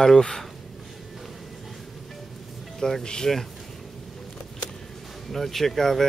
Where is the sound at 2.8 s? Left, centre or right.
Left.